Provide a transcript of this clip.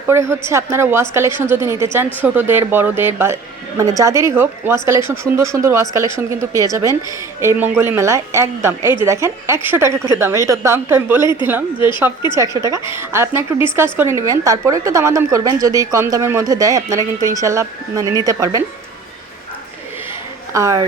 তারপরে হচ্ছে আপনারা ওয়াচ কালেকশন যদি নিতে চান, ছোটোদের, বড়দের বা মানে যাদেরই হোক ওয়াচ কালেকশন, সুন্দর সুন্দর ওয়াচ কালেকশন কিন্তু পেয়ে যাবেন এই মঙ্গলী মেলায় একদম। এই যে দেখেন 100 টাকা করে দাম, এইটার দামটা আমি বলেই দিলাম যে সব কিছু 100 টাকা। আর আপনি একটু ডিসকাস করে নেবেন, তারপরে একটু দামাদাম করবেন, যদি কম দামের মধ্যে দেয় আপনারা কিন্তু ইনশাল্লাহ মানে নিতে পারবেন। আর